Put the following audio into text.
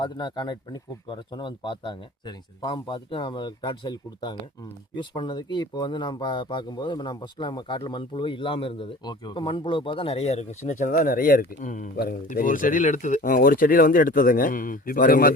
பார்த்து நான் கான்டாக்ட் பண்ணி கூப்பிட்டு வர சொன்னா வந்து பார்த்தாங்க. சரிங்க சரி. ஃபார்ம் பார்த்துட்டு நம்ம டாட் சைல் கொடுத்தாங்க. யூஸ் பண்ணதுக்கு இப்போ வந்து நான் பார்க்கும்போது நம்ம ஃபஸ்ட்டில் நம்ம காட்டில் மண்புழுவே இல்லாமல் இருந்தது. இப்போ மண்புழு பார்த்தா நிறைய இருக்குது, சின்ன சின்னதாக நிறைய இருக்குது. பாருங்க, இப்போ ஒரு செடியில் எடுத்தது. ஒரு செடியில் வந்து எடுத்ததுங்க. இப்போ.